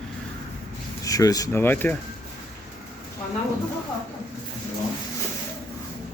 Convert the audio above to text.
Щось, давайте. А народу багато.